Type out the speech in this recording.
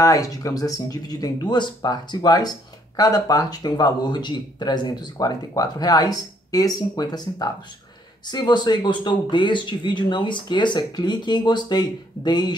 Digamos assim, dividido em duas partes iguais, cada parte tem um valor de R$ 344,50. Se você gostou deste vídeo, não esqueça, clique em gostei, deixe